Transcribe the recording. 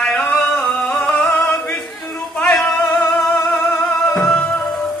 বিষ্ণুরূপায়।